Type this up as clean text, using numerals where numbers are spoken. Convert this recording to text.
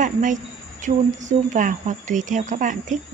Bạn may chun zoom vào hoặc tùy theo các bạn thích.